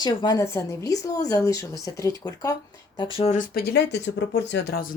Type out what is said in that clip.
Ще в мене це не влізло, залишилося треть кулька, так що розподіляйте цю пропорцію одразу.